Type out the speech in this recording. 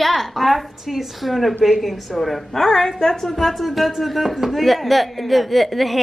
Half teaspoon of baking soda. All right, that's a. The.